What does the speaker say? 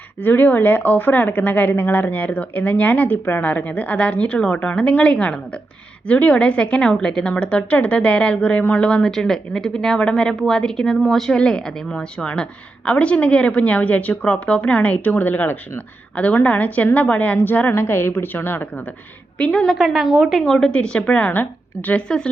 സുഡിയോയിലെ offer നടക്കുന്ന കാര്യം നിങ്ങൾ അറിഞ്ഞായിരുന്നു? എന്നാൽ ഞാനതിപ്പോഴാണ് അറിഞ്ഞത്. അതറിഞ്ഞിട്ടുള്ള ഓട്ടമാണ് നിങ്ങളീ കാണുന്നത്. സുഡിയോയുടെ സെക്കൻഡ് ഔട്ട്ലെറ്റ് നമ്മുടെ തൊട്ടടുത്ത ദേര അൽഗുറൈ മോളിൽ വന്നിട്ടുണ്ട്. എന്നിട്ട് പിന്നെ അവിടം വരെ പോവാതിരിക്കുന്നത് മോശമല്ലേ? അതേ മോശമാണ്. അവിടെ ചെന്ന് കയറിയപ്പോൾ ഞാൻ വിചാരിച്ചു ക്രോപ്പ് ടോപ്പിനാണ് ഏറ്റവും കൂടുതൽ കളക്ഷൻ. അതുകൊണ്ടാണ് ചെന്ന പാടെ അഞ്ചാറെണ്ണം കയ്യിൽ പിടിച്ചുകൊണ്ട് നടക്കുന്നത്. പിന്നെ ഒന്ന് കണ്ട് അങ്ങോട്ടും ഇങ്ങോട്ടും തിരിച്ചപ്പോഴാണ് ഡ്രസ്സസ്.